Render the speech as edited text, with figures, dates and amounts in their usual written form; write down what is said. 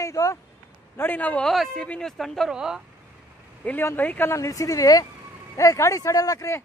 ಇದು ನೋಡಿ, ನಾವು CB news ತಂಡವರು ಇಲ್ಲಿ ಒಂದು ವೆಹಿಕಲ್ ನ ನಿಲ್ಸಿದೀವಿ. ಏ ಗಾಡಿ ಸೈಡಲ್ಲಿ ಹಾಕ್ರಿ.